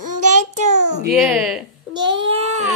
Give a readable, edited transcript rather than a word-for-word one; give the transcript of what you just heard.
Deer. Deer.